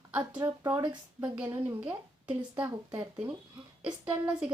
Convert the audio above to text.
ಅದರ ಪ್ರಾಡಕ್ಟ್ಸ್ ಬಗ್ಗೆನೂ ನಿಮಗೆ ತಿಳಿಸ್ತಾ ಹೋಗ್ತಾ ಇರ್ತೀನಿ. ಇಷ್ಟೆಲ್ಲ ಸಿಗುತ್ತೆ.